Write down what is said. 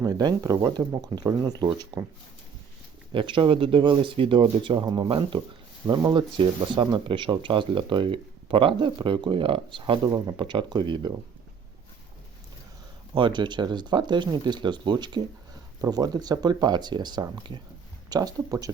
День проводимо контрольну злучку. Якщо ви додивились відео до цього моменту, ви молодці, бо саме прийшов час для тої поради, про яку я згадував на початку відео. Отже, через 2 тижні після злучки проводиться пальпація самки. Часто по